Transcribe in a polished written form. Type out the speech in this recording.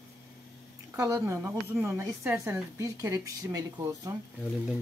Kalınlığına, uzunluğuna isterseniz bir kere pişirmelik olsun. Elinden.